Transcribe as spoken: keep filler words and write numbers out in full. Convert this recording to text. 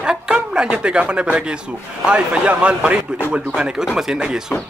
Akkam naan jette gaafa na bira geessu. Hayi fayyaa maal bareeddu jedhee wal duukaa naqee utuma isheen dhageessu.